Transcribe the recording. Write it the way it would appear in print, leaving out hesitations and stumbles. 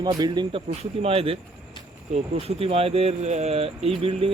বিল্ডিংটা প্রসূতি মায়েদের, তো প্রসূতি মায়েদের এই বিল্ডিং।